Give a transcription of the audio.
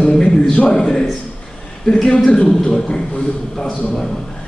Naturalmente dei suoi interessi, perché oltretutto, e qui poi dopo passo la parola,